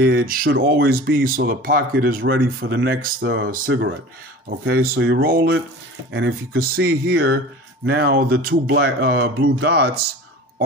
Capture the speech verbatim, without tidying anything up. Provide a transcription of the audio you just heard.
It should always be so the pocket is ready for the next uh, cigarette. Okay, so you roll it, and if you could see here, now the two black uh, blue dots.